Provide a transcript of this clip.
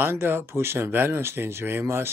Anda pusen venuns dinzrimas.